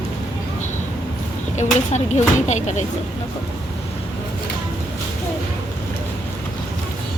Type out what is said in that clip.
एवढं सारं घेऊनही काय करायचं? नको.